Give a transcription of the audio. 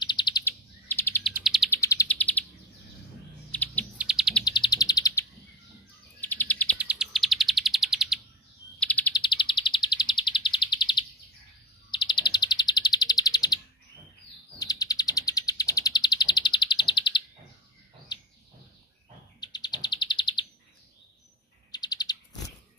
(no speech)